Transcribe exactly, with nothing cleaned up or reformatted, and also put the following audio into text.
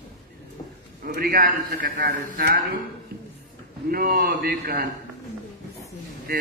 Obrigado, secretário de Estado. No bikan.